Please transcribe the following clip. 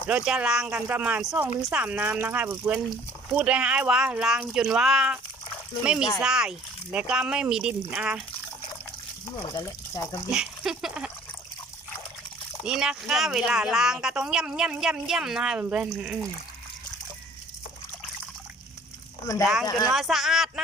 เราจะล้างกันประมาณ2 ถึง 3น้ำนะคะเพื่อนๆพูดได้ให้ว่าล้างจนว่า ไม่มีทรายและก็ไม่มีดินนะคะ เหมือนกันเลยใส่กับดิน นี่นะคะ เวลาล้างก็ต้องย่ำย่ำย่ำย่ำนะคะเพื่อนๆ มันได้ ล้างจนว่าสะอาดนะ